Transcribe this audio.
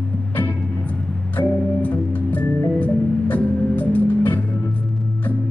(no speech)